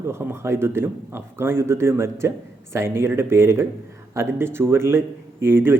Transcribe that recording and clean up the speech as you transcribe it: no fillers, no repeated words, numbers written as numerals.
ലോകമഹായുദ്ധത്തിലും അഫ്ഗാൻ യുദ്ധത്തിലും മരിച്ച സൈനികരുടെ പേരുകൾ അതിന്റെ ചുവരിൽ എഴുതി.